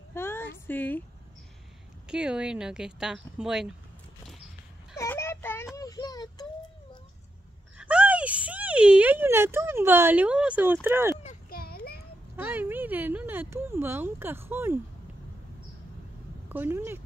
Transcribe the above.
Ah, sí. Qué bueno que está. Bueno. ¡Ay, sí! Hay una tumba. Le vamos a mostrar. Ay, miren, una tumba, un cajón. Con un